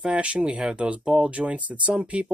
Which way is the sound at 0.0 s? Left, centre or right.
Right.